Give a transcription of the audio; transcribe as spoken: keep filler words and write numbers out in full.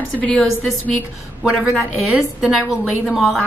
Of videos this week, whatever that is, then I will lay them all out.